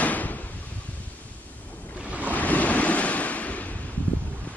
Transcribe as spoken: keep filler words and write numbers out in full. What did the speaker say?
(no speech)